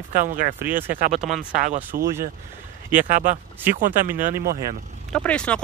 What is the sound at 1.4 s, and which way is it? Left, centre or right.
Speech, right.